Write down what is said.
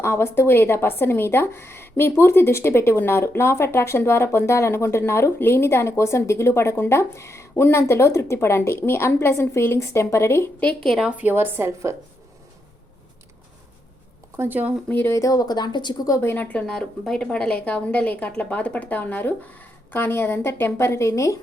ఆ వస్తువు లేదా పర్సన్ మీద మీ పూర్తి దృష్టి పెట్టి ఉన్నారు. Law of attraction ద్వారా పొందాలనుకుంటున్నారు. లేని దానికోసం దిగులు పడకుండా ఉన్నంతలో తృప్తి పడండి. మీ unpleasant feelings temporary. Take care of yourself. కొంచెం మీరు ఏదో ఒక దాంట్లో చిక్కుకోబోయినట్లున్నారు, బయటపడలేక ఉండలేక అట్లా బాధపడతా ఉన్నారు. కానీ అదంతా టెంపరీనే.